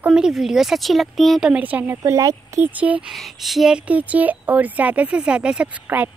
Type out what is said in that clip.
आपको मेरी वीडियोस अच्छी लगती हैं तो मेरे चैनल को लाइक कीजिए, शेयर कीजिए और ज़्यादा से ज़्यादा सब्सक्राइब।